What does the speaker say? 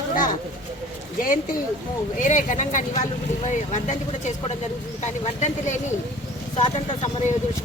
కూడా జయంతి వేరే ఘనంగా నివాళులు వర్ధంతి కూడా చేసుకోవడం జరుగుతుంది. కానీ వర్ధంతి లేని స్వాతంత్ర సమరయోధుడు.